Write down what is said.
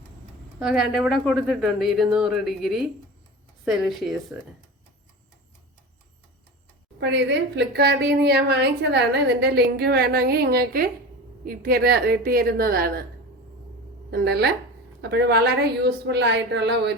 Okay, ഇവിടെ കൊടുത്തിട്ടുണ്ട് 200 degree Celsius. അപ്പോഴിത് ഫ്ലിപ്കാർട്ടിൽ നിന്ന് ഞാൻ വാങ്ങിച്ചതാണ്. ഇതിന്റെ ലിങ്ക് വേണമെങ്കിൽ നിങ്ങൾക്ക് ഇട്ട് തരുന്നതാണ്. ഉണ്ടല്ലേ? അപ്പോൾ വളരെ യൂസ്ഫുൾ ആയിട്ടുള്ള ഒരു